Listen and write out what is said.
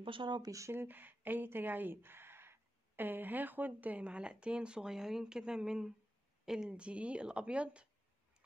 البشرة وبيشيل اي تجاعيد. هاخد معلقتين صغيرين كده من الدقيق الأبيض.